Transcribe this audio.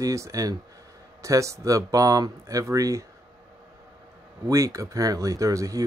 These and test the bomb every week, apparently. There was a huge